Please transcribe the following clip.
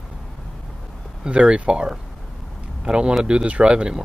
Very far. I don't want to do this drive anymore.